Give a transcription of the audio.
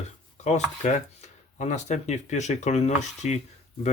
kostkę, a następnie w pierwszej kolejności.